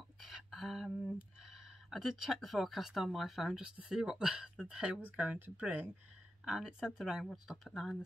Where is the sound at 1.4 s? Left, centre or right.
Centre.